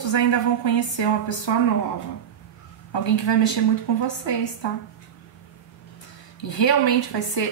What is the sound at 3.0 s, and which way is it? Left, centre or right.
A woman's voice, left.